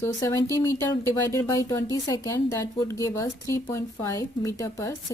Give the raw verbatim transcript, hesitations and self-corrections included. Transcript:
So seventy meter divided by twenty second, that would give us three point five meter per second.